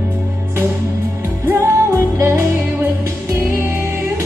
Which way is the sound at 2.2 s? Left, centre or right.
Right.